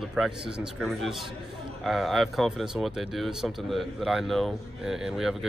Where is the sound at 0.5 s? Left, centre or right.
Centre.